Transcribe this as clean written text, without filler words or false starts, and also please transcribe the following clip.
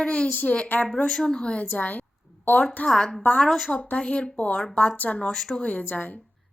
এসে অ্যাবরশন হয়ে যায়, অর্থাৎ 12 সপ্তাহের পর বাচ্চা নষ্ট হয়ে যায়।